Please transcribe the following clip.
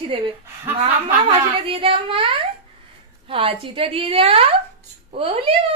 দেবে। মামা, হাসিটা দিয়ে দাও মা, হাসিটা দিয়ে দাও। ওলে।